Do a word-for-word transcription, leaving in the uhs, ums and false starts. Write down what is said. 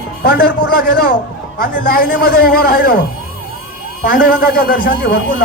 पंढरपूरला गेलो आणि लाईनीमध्ये उभं राहिलो. पांडुरंगाच्या दर्शनाची भरपूर.